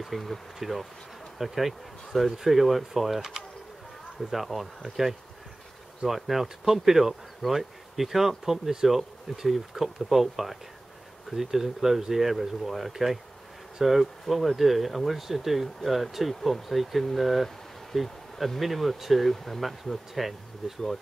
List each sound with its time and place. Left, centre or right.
0.0 s speech: centre
3.2 s speech: centre
4.2 s speech: centre